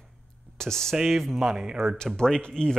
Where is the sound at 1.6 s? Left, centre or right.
Centre.